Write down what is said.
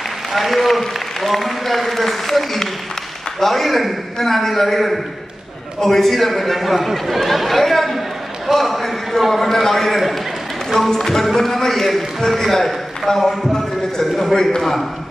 还有我们的这个摄影老艺人在哪里？老艺人，我回去了，没人嘛。老艺人，哦，这个我们的老艺人从屯门那么远特地来帮我们拍这个整个会的嘛。